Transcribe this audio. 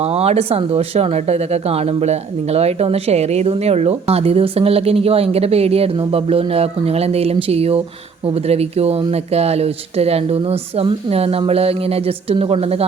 ഒരുപാട് സന്തോഷമാണ് കേട്ടോ ഇതൊക്കെ കാണുമ്പോൾ. നിങ്ങളുമായിട്ടൊന്ന് ഷെയർ ചെയ്തു എന്നേ ഉള്ളൂ. ആദ്യ ദിവസങ്ങളിലൊക്കെ എനിക്ക് ഭയങ്കര പേടിയായിരുന്നു, ബബ്ലു കുഞ്ഞുങ്ങളെന്തെങ്കിലും ചെയ്യുമോ ഉപദ്രവിക്കുമോ എന്നൊക്കെ ആലോചിച്ചിട്ട് 2-3 ദിവസം നമ്മൾ ഇങ്ങനെ ജസ്റ്റ് ഒന്ന് കൊണ്ടുവന്ന്.